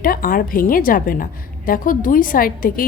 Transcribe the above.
এটা আর ভেঙে যাবে না। দেখো দুই সাইড থেকেই।